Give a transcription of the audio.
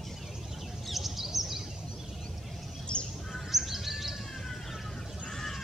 (no speech)